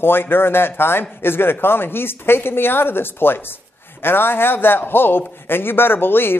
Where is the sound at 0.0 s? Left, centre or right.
Left.